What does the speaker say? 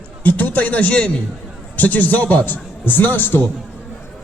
I tutaj na ziemi. Przecież zobacz, znasz to.